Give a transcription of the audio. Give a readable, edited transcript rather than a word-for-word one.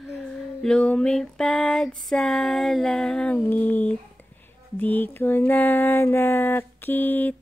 Lumipad sa langit, di ko na nakita.